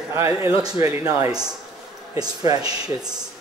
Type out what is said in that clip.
It looks really nice. It's fresh, it's